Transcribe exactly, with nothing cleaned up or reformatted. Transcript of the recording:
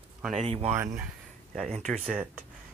On anyone that enters it.